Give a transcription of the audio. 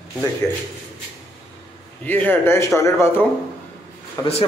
देखिए ये है attach toilet bathroom. अब इसके